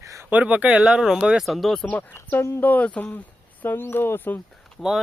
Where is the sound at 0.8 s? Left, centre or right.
Centre.